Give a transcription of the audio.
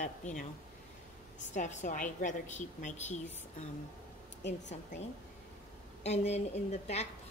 Up, you know, stuff. So I'd rather keep my keys in something. And then in the back